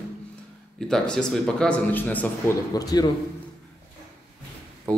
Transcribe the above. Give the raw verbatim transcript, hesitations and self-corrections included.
Итак, все свои показы, начиная со входа в квартиру.